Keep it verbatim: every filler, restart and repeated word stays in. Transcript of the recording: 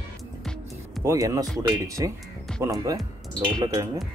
இப்போது எண்ணெய் சூடாயிடுச்சு. இப்போது நம்ம இந்த உருளைக்கிழங்கு.